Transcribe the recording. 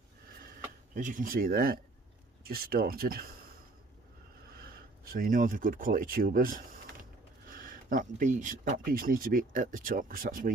As you can see there, just started. So you know they're good quality tubers. That piece needs to be at the top because that's where